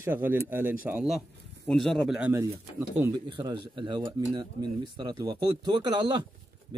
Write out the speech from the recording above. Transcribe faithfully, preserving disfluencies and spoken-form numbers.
نشغل الآلة إن شاء الله ونجرب العملية. نقوم بإخراج الهواء من من مسطرة الوقود. توكل على الله.